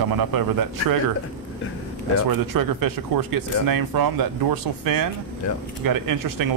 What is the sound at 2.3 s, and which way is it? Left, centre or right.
A man's voice, right.